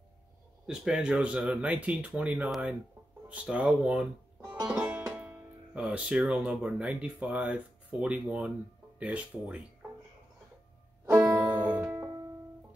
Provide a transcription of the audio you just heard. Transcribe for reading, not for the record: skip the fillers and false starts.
This banjo is a 1929 Style 1, serial number 9541-40.